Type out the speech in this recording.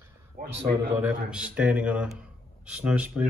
Decided I'd have him standing on a snowspeeder.